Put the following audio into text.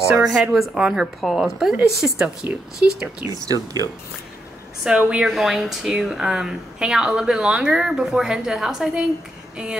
So her head was on her paws, but she's still cute. She's still cute. She's still cute. So we are going to hang out a little bit longer before heading to the house, I think.